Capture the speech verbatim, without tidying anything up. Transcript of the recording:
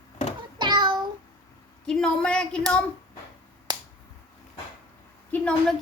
เต่า กินนมไหมกินนม กินนมแล้ว